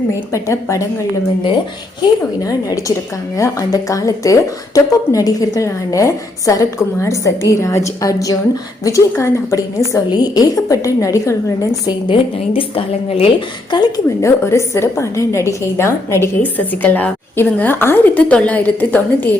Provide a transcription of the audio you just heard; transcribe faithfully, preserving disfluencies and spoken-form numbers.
மேற்பட்ட படங்கள்ல வந்து ஹீரோயினாக நடிச்சிருக்காங்க. அந்த காலத்து டொப் அப் நடிகர்களான சரத்குமார், சத்யராஜ், அர்ஜுன், விஜயகாந்த் அப்படின்னு சொல்லி ஏகப்பட்ட நடிகர்களுடன் சேர்ந்து நைன்டிஸ் காலங்களில் கலக்கி வந்த ஒரு சிறப்பான நடிகை தான் நடிகை சசிகலா. இவங்க ஆயிரத்தி தொள்ளாயிரத்தி தொண்ணூத்தி.